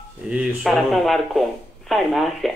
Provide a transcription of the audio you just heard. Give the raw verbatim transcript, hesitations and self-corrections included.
Para Isso, eu não... falar com farmácia.